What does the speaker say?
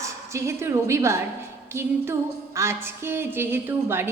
যেহেতু রবিবার, কিন্তু আজকে যেহেতু বাড়ি।